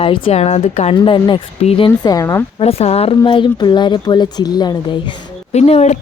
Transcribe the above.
കാഴ്ചയാണ്. അത് കണ്ട് തന്നെ എക്സ്പീരിയൻസ് ചെയ്യണം. നമ്മുടെ സാറുമാരും പിള്ളേരെ പോലെ ചില്ലാണ് ഗൈസ്. പിന്നെ ഇവിടെ.